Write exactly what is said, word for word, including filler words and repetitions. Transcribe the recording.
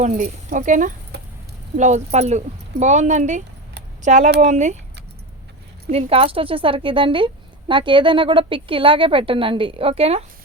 ఓకేనా? బ్లౌజ్, పళ్ళు బాగుందండి, చాలా బాగుంది. దీని కాస్ట్ వచ్చేసరికి ఇదండి. నాకు ఏదైనా కూడా పిక్ ఇలాగే పెట్టండి, ఓకేనా?